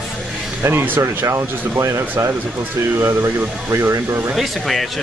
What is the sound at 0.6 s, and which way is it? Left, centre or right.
Speech, right.